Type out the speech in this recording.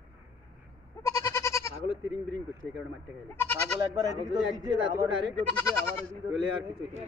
ছাগলের তিরিং বিরিং করছে, এই কারণে মারতে খাইলে। ছাগল একবার এদিকে দৌড় দিচ্ছে, আবার এদিকে দৌড় দিচ্ছে, আবার এদিকে দৌড় চলে আর কিছু।